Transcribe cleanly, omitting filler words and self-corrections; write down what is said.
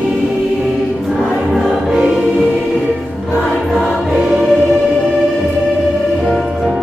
Like a bee, like a bee.